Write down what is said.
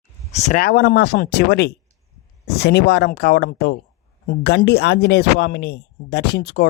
శ్రావణ మాసం చివరి శనివారం కావడంతో గండి ఆంజనేయ స్వామిని దర్శించుకోవడం.